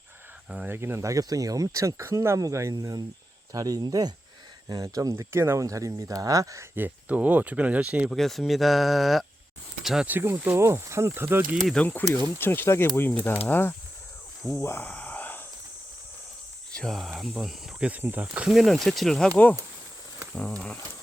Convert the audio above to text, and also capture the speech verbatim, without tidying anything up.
아, 여기는 낙엽송이 엄청 큰 나무가 있는 자리인데 예, 좀 늦게 나온 자리입니다. 예, 또 주변을 열심히 보겠습니다. 자, 지금은 또 한 더덕이 넝쿨이 엄청 실하게 보입니다. 우와. 자, 한번 보겠습니다. 크면은 채취를 하고, 어,